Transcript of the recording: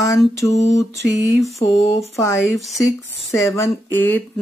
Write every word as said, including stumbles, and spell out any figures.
One, two, three, four, five, six, seven, eight.